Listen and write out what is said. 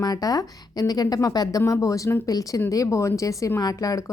ఎందుకంటే మా పెద్దమ్మ భోజనం పిలిచింది, భోంచేసి మాట్లాడుకొని.